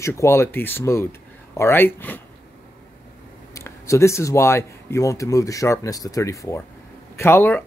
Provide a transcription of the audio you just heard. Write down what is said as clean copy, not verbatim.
Quality smooth. All right? So this is why you want to move the sharpness to 34. Color.